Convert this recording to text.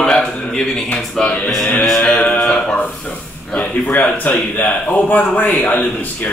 Matt didn't give any hints about this is gonna be scary in that part. So yeah, he forgot to tell you that. Oh, by the way, I live in a scary.